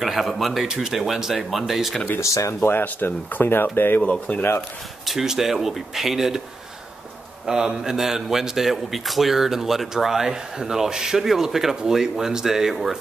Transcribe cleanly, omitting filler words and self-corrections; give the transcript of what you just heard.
Gonna have it Monday, Tuesday, Wednesday. Monday's gonna be the sandblast and clean out day where they'll clean it out. Tuesday it will be painted. And then Wednesday it will be cleared and let it dry. And then I should be able to pick it up late Wednesday or